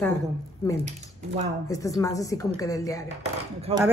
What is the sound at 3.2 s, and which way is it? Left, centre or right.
Speech, right.